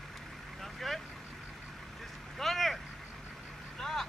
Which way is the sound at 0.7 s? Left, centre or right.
Centre.